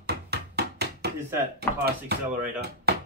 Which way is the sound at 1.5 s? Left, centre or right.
Right.